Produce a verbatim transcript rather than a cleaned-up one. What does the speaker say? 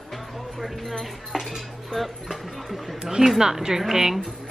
He's not drinking.